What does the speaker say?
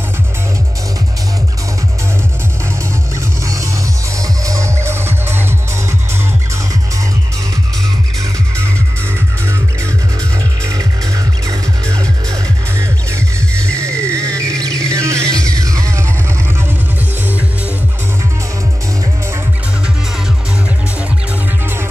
(no speech)